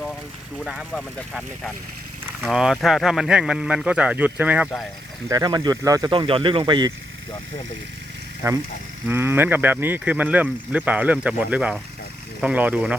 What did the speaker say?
ลองดูน้ำว่ามันจะชันไม่ชัน อ๋อถ้ามันแห้งมันก็จะหยุดใช่ไหมครับ ใช่ครับ แต่ถ้ามันหยุดเราจะต้องหย่อนลึกลงไปอีก หย่อนเพิ่มไปอีก ครับ เหมือนกับแบบนี้คือมันเริ่มหรือเปล่าเริ่มจะหมดหรือเปล่า ครับ ต้องรอดูเนาะ